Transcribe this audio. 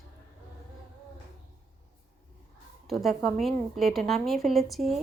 তো দেখো আমি প্লেটে নামিয়ে ফেলেছি।